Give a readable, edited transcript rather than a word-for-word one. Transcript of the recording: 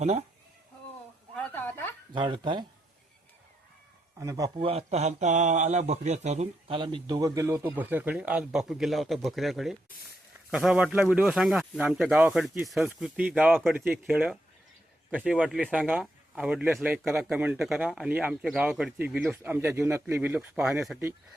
हो ना? हो, झाडत आता. झाडत आहे. आणि बापू आत्ता हलता आला बकऱ्या चारून. काल आम्ही दोघं गेलो होतो बकऱ्याकडे, आज बापू गेला होता बकऱ्याकडे. कसा वाटला व्हिडिओ सांगा. आमच्या गावाकडची संस्कृती, गावाकडचे खेळ कसे वाटले सांगा. आवडल्यास लाईक करा, कमेंट करा आणि आमच्या गावाकडचे विलोक्स, आमच्या जीवनातले विलोक्स पाहण्यासाठी.